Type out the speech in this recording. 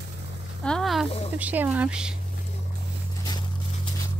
Aa, burada bir şey varmış.